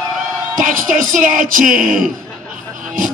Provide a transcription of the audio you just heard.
Tak jste sráči!